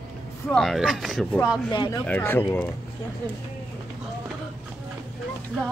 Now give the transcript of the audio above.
Frog. All right, come on. Frog neck. All right, come on.